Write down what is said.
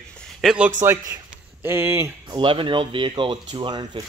It looks like a 11-year-old vehicle with 250.